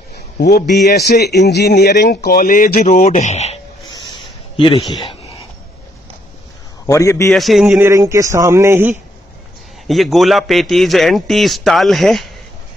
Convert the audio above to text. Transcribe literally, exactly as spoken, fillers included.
वो BSA engineering college road है, ये देखिए। और ये बीएसए इंजीनियरिंग के सामने ही ये गोला patties and tea stall है।